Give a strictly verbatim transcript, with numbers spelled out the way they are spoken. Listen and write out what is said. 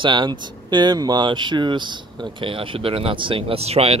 Sand in my shoes. Okay, I should better not sing. Let's try it.